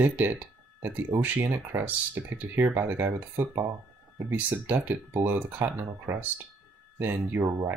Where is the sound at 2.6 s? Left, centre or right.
Right.